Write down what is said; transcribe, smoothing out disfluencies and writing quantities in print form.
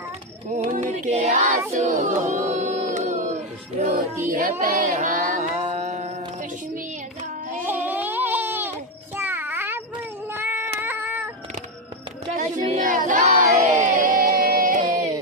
खून के आंसू रोती है पैहा। चश्मे। चश्मे।